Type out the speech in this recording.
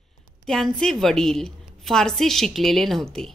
त्यांचे वडील फारसे शिकलेले नव्हते.